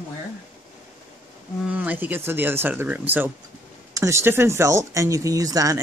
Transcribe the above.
I think it's on the other side of the room. So they're Stiffin felt, and you can use that.